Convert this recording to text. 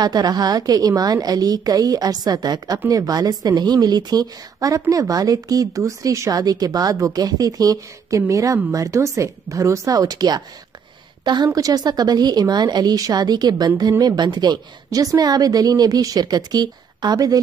आता रहा कि ईमान अली कई अरसा तक अपने वालिद से नहीं मिली थी और अपने वालिद की दूसरी शादी के बाद वो कहती थी कि मेरा मर्दों से भरोसा उठ गया। ताहम कुछ अरसा कबल ही ईमान अली शादी के बंधन में बंध गईं, जिसमें आबिद अली ने भी शिरकत की। आबिद अली।